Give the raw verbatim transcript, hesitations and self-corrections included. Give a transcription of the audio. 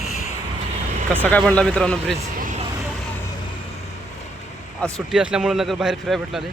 कसा काय बनला मित्रांनो ब्रिज. आज सुट्टी असल्यामुळे नगर बाहेर फिरायला भेटला.